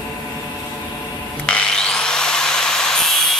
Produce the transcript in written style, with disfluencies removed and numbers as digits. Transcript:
(no speech)